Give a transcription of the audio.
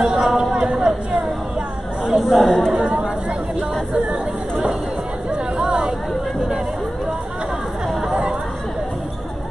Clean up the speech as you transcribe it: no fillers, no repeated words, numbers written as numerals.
7.